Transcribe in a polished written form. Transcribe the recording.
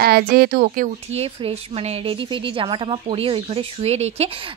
যেহেতু ওকে উঠিয়ে ফ্রেশ মানে রেডি ফেডি জামা টামা পরিয়ে ওই ঘরে শুয়ে রেখে।